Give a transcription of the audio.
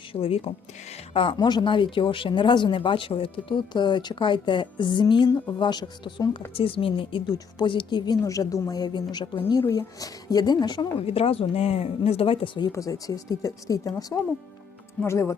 Чоловіком, може, навіть його ще ні разу не бачили, то тут чекайте змін в ваших стосунках. Ці зміни йдуть в позитив, він уже думає, він уже планує. Єдине, що, ну, відразу не здавайте свої позиції, стійте, стійте на своєму. Можливо,